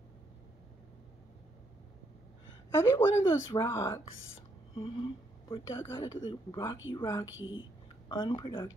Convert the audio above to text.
Every one of those rocks were dug out of the rocky, rocky, unproductive.